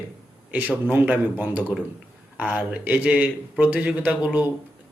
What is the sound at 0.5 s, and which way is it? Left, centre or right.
Speech, right.